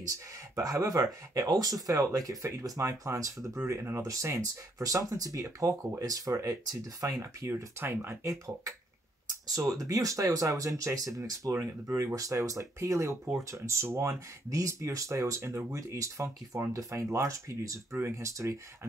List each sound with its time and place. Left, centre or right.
0.1 s speech: right
1.3 s speech: right
7.8 s speech: right
8.2 s speech: right
9.3 s speech: right
12.0 s speech: right